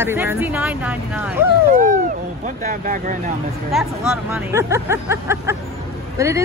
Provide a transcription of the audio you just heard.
$59.99. Oh, put that back right now, mister. That's a lot of money. But it is.